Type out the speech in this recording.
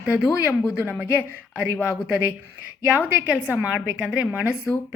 ಎಂಬುದು ನಮಗೆ ಅರಿವಾಗುತ್ತದೆ. ಯಾವುದೇ ಕೆಲಸ ಮಾಡಬೇಕಂದ್ರೆ ಮನಸ್ಸು.